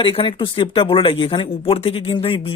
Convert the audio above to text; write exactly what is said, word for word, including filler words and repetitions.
আর এখানে একটু স্টেপটা বলে রাখি, এখানে উপর থেকে কিন্তু আমি।